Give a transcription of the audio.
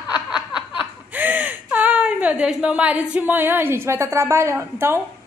Ai, meu Deus, meu marido de manhã, gente, vai estar trabalhando. Então,